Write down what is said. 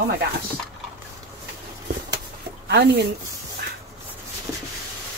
Oh my gosh. I don't even.